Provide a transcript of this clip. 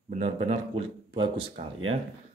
Benar-benar kulit bagus sekali ya.